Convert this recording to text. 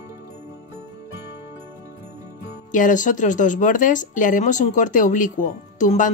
Y a los otros dos bordes le haremos un corte oblicuo, tumbando.